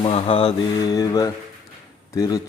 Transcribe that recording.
Mahadeva.